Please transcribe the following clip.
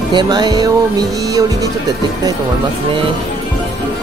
手前を右寄りでちょっとやっていきたいと思いますね。